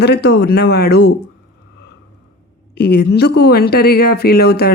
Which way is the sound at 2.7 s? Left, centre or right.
Left.